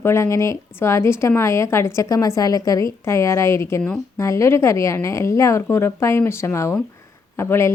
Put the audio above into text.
അപ്പോൾ അങ്ങനെ സ്വാദിഷ്ടമായ കടച്ചക്ക മസാലക്കറി തയ്യാറായിരിക്കുന്നു. നല്ലൊരു കറിയാണ്, എല്ലാവർക്കും ഉറപ്പായും ഇഷ്ടമാവും. അപ്പോൾ.